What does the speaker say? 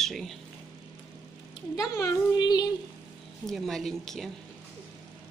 Да, мали. Где маленькие?